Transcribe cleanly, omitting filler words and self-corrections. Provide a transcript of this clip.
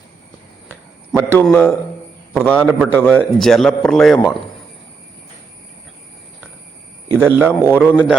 മറ്റൊന്ന് പ്രധാനപ്പെട്ടത് ജലപ്രളയമാണ്. ഇതെല്ലാം ഓരോന്നിന്റെ.